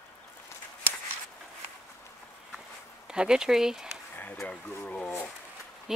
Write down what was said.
Hug a tree. Atta girl.